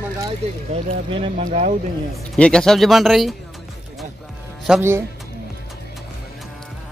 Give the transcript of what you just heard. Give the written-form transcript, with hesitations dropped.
मंगाओ देंगे। ये क्या सब्जी बन रही? सब्जी।